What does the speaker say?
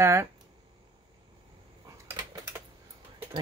That.